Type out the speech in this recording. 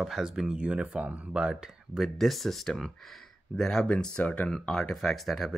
Has been uniform, but with this system, there have been certain artifacts that have been